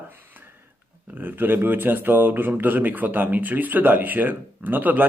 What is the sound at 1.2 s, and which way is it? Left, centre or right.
Speech, right.